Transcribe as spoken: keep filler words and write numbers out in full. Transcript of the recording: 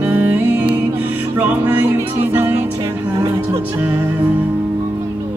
ไหน ร้องไห้อยู่ที่ใดเธอหาจนเจอ